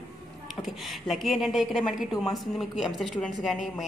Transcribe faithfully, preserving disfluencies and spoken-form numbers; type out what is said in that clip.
Okay, lucky ఏంటంటే ఇక్కడ మనకి టూ మంత్స్ ఉంది మీకు ఎంసెట్ స్టూడెంట్స్ కానీ.